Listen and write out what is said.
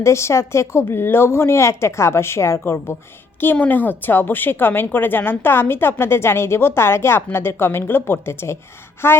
সাথে খুব লোভনীয় একটা খাবার শেয়ার করব। কি মনে হচ্ছে অবশ্যই কমেন্ট করে জানান তো। আমি তো আপনাদের জানিয়ে দেবো, তার আগে আপনাদের কমেন্টগুলো পড়তে চাই। হাই।